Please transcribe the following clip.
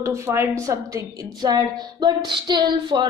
To find something inside, but still for